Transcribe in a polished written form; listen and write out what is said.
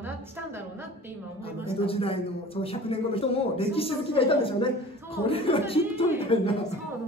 したんだろうなって今思いました。江戸時代のその100年後の人も歴史好きがいたんでしょうね。これはきっとみたいな。そう。